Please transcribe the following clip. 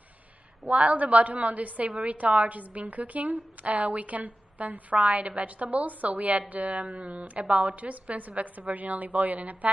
While the bottom of the savory tart is being cooking, we can pan fry the vegetables. So we add about 2 spoons of extra virgin olive oil in a pan.